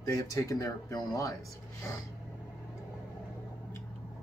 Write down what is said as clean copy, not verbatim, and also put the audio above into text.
They have taken their own lives.